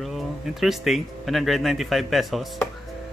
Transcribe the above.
Pero interesting, 195 pesos.